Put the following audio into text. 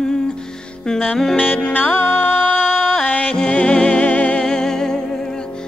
The midnight air.